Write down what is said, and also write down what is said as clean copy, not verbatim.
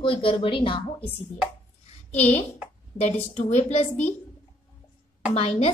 कोई गड़बड़ी ना हो इसीलिए। A that is 2a plus b minus।